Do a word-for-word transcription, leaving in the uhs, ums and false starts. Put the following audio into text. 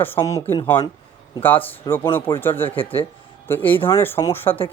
সম্মুখীন হন গাছ রোপণ ও পরিচর্যার ক্ষেত্রে। তো এই ধরনের সমস্যা থেকে।